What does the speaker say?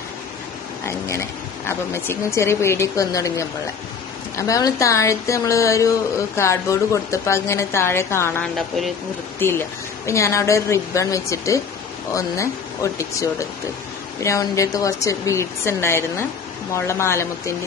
അങ്ങനെ അപ്പം ഉമ്മച്ചിക്കും ചെറിയ പേടിയൊക്കെ വന്നു തുടങ്ങി നമ്മളെ. അപ്പം നമ്മൾ താഴത്ത് നമ്മൾ ഒരു കാർഡ്ബോർഡ് കൊടുത്തപ്പോൾ അങ്ങനെ താഴെ കാണാണ്ട്, അപ്പോൾ ഒരു വൃത്തിയില്ല. അപ്പം ഞാനവിടെ ഒരു റിബൺ വെച്ചിട്ട് ഒന്ന് ഒട്ടിച്ചു കൊടുത്ത്. പിന്നെ അവന്റെ അടുത്ത് കുറച്ച് ബീഡ്സ് ഉണ്ടായിരുന്നു, മോളുടെ മാലമുത്തിന്റെ.